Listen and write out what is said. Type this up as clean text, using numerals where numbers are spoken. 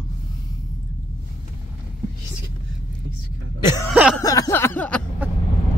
He's got a.